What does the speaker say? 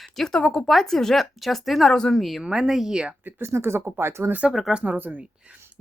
Ті, хто в окупації, вже частина розуміє. В мене є підписники з окупації, вони все прекрасно розуміють.